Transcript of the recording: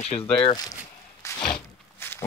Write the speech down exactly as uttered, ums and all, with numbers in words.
Inches there.